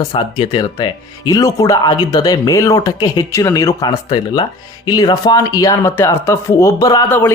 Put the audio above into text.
ಸಾಧ್ಯತೆ ಇರುತ್ತೆ. ಇಲ್ಲೂ ಕೂಡ ಆಗಿದ್ದದೆ, ಮೇಲ್ನೋಟಕ್ಕೆ ಹೆಚ್ಚಿನ ನೀರು ಕಾಣಿಸ್ತಾ ಇರಲಿಲ್ಲ. ಇಲ್ಲಿ ರಫಾನ್, ಇಯಾನ್ ಮತ್ತೆ ಅರ್ತಫ್ ಒಬ್ಬರಾದ.